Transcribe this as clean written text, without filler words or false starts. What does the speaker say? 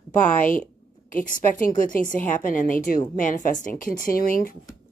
By expecting good things to happen, and they do, manifesting, continuing.